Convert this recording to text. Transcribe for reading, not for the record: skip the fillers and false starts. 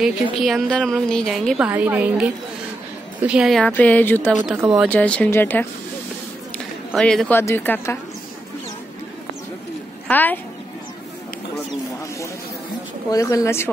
क्योंकि अंदर हम लोग नहीं जाएंगे, बाहर ही रहेंगे, क्योंकि यार यहाँ पे जूता वूता का बहुत ज़्यादा झंझट है। और ये देखो अद्विका का हाय, वो देखो लक्ष्मण।